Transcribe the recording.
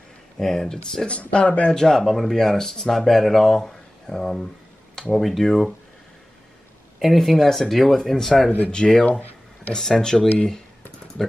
And it's not a bad job, I'm going to be honest. It's not bad at all. What we do, anything that has to deal with inside of the jail, essentially the